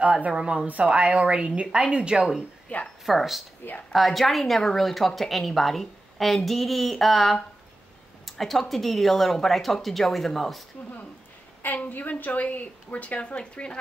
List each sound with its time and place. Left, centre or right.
0.0 s a woman's voice: right
0.4 s a woman's voice: centre
0.7 s a woman's voice: right
2.7 s a sound: left
3.1 s a woman's voice: centre
11.6 s a woman's voice: left